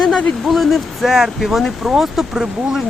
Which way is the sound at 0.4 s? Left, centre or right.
Centre.